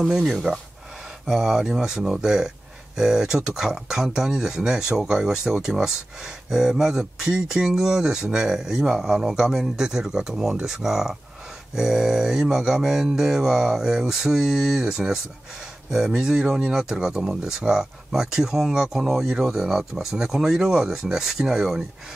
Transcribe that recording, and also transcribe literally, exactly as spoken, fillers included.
メニューがありますので、えー、ちょっと簡単にですね、紹介をしておきます。えー、まず、ピーキングはですね、今、あの、画面に出てるかと思うんですが、えー、今画面では、えー、薄いですね、えー、水色になってるかと思うんですが、まあ、基本がこの色でなってますね。この色はですね、好きなように。